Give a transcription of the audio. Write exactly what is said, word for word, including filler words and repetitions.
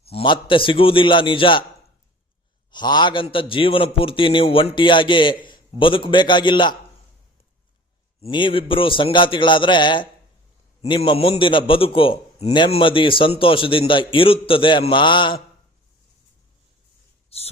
ಮತ್ತೆ ಸಿಗುವುದಿಲ್ಲ ನಿಜ. ಹಾಗಂತ ಜೀವನ ಪೂರ್ತಿ ನೀವು ಒಂಟಿಯಾಗಿ ಬದುಕಬೇಕಾಗಿಲ್ಲ. ನೀವಿಬ್ಬರು ಸಂಗಾತಿಗಳಾದರೆ ನಿಮ್ಮ ಮುಂದಿನ ಬದುಕು ನೆಮ್ಮದಿ ಸಂತೋಷದಿಂದ ಇರುತ್ತದೆ ಅಮ್ಮ.